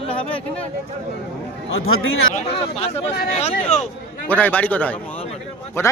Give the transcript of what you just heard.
কোথায় বাড়ি? কোথায়? কোথায়?